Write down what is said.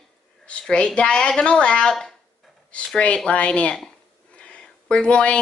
Straight diagonal out, straight line in. We're going